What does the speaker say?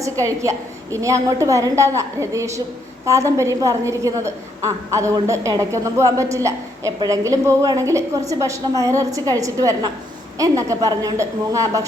കഴിക്കുക, ഇനി അങ്ങോട്ട് വരണ്ടെന്നാ രതീഷും കാദംബരിയും പറഞ്ഞിരിക്കുന്നത്. അതുകൊണ്ട് ഇടയ്ക്കൊന്നും പോകാൻ പറ്റില്ല, എപ്പോഴെങ്കിലും പോവുകയാണെങ്കിൽ കുറച്ച് ഭക്ഷണം വയറിറച്ച് കഴിച്ചിട്ട് വരണം എന്നൊക്കെ പറഞ്ഞുകൊണ്ട് മൂങ്ങ.